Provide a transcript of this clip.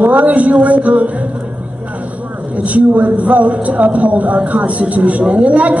Long as you were in Congress, that you would vote to uphold our Constitution. And in that